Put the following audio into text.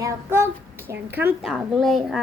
แล้วก็เขียนคำตอบเลยค่ะ